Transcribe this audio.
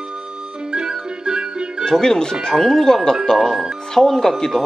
저기는 무슨 박물관 같다. 사원 같기도.